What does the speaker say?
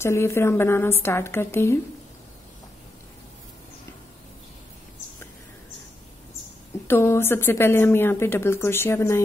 चलिए फिर हम बनाना स्टार्ट करते हैं। तो सबसे पहले हम यहाँ पे डबल क्रोशिया बनाएंगे।